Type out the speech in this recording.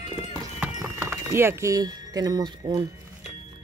Y aquí tenemos un